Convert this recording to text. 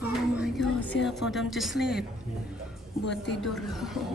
Oh my God, yeah, for them to sleep. Buat tidur.